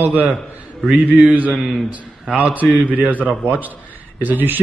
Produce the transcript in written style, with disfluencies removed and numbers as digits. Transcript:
All the reviews and how-to videos that I've watched is that you should.